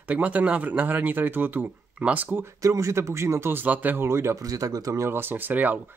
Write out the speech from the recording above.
Tak máte náhradní tady tuhletu masku, kterou můžete použít na toho zlatého Lloyda, protože takhle to měl vlastně v seriálu.